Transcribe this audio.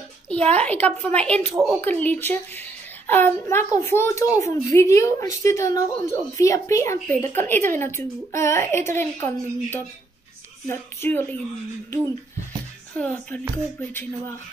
Ja, ik heb voor mijn intro ook een liedje. Maak een foto of een video en stuur dat naar ons op via PNP. Dat kan iedereen natuurlijk. Iedereen kan dat natuurlijk doen. Oh, ben ik ook een beetje in de war.